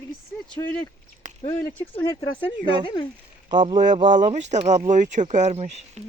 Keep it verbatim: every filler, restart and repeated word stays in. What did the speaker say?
Gitse şöyle böyle çıksın her taraf senin daha Yok. değil mi? Kabloya bağlamış da kabloyu çökermiş.